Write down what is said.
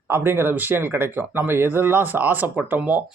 அப்படிங்கிற விஷயங்கள் கிடைக்கும். நம்ம எதெல்லாம் ஆசைப்பட்டோமோ.